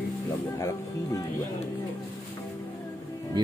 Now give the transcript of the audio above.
Lagu halak i do iba.